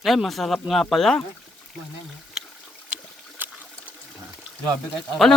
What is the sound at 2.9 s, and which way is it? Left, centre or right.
Boat, right.